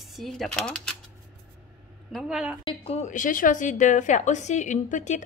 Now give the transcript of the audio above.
Ici d'abord. Donc voilà. Du coup, j'ai choisi de faire aussi une petite